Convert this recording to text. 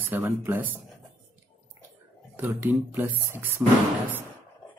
7 plus 13 plus 6 minus.